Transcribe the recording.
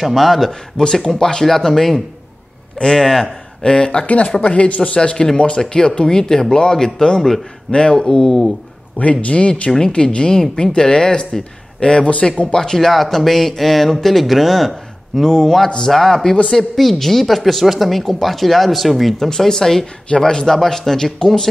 Chamada, você compartilhar também aqui nas próprias redes sociais que ele mostra aqui, ó, Twitter, blog, Tumblr, né, o Reddit, o LinkedIn, Pinterest, você compartilhar também no Telegram, no WhatsApp, e você pedir para as pessoas também compartilharem o seu vídeo. Então só isso aí já vai ajudar bastante. E com